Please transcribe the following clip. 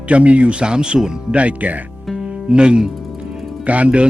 จะมีอยู่3ส่วนได้แก่ 1. การเดิน